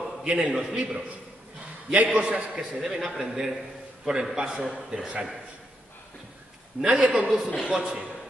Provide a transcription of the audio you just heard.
Vienen los libros y hay cosas que se deben aprender con el paso de los años. Nadie conduce un coche.